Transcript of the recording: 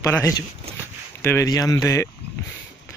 Para ello, deberían de